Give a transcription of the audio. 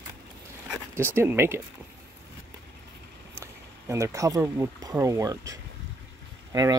Just didn't make it. And they're covered with pearlwort. I don't know.